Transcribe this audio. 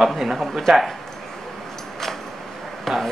Bấm thì nó không có chạy.